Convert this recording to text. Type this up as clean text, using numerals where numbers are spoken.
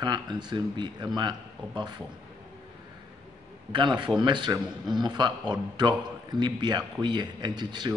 Ka nsɛm bi ma ɔba fam. Ghanafoɔ, mɛsrɛ mo, momfa ɔdɔ ne biakoyɛ nkyekyere.